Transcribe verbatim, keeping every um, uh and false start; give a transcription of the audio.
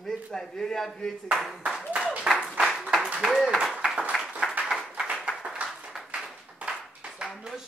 Make Liberia great again. Again. So I no.